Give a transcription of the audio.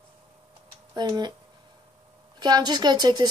Wait a minute. Okay, I'm just going to take this.